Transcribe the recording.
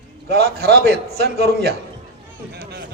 गळा खराब आहे, सण करून घ्या.